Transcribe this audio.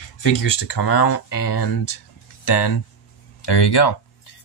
Figures to come out, and then there you go.